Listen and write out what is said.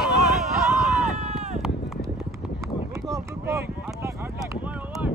Good ball, good ball. Hard luck, hard luck.